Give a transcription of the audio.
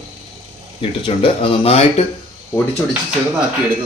ഇട്ടിട്ടുണ്ട്. അത് നന്നായിട്ട് ഒടിച്ചൊടിച്ച് ചെറുതാക്കി എടുത്ത്.